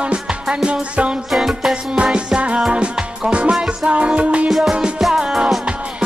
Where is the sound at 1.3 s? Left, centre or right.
Centre.